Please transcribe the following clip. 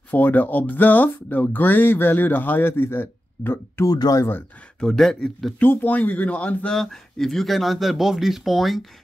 For the observed, the gray value, the highest is at two drivers. So that is the 2 points we're going to answer. If you can answer both these points,